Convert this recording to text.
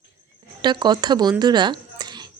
একটা কথা বন্ধুরা,